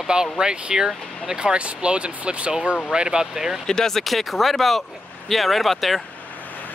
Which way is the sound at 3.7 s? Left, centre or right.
Centre.